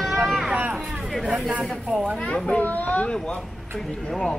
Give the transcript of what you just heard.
สวัสดีจ้า นานๆจะโผล่ 我没，因为我。你给我。